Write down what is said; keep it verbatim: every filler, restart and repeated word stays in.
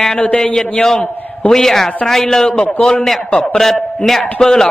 នោះទេញាតិញោម វាអាស្រ័យលើបុគ្គលអ្នកប្រព្រឹត្ត អ្នកធ្វើល្អ។